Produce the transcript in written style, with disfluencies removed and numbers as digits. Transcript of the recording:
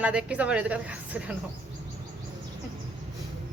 না দেখছিস আবার এদিকে খাচ্ছ কেন?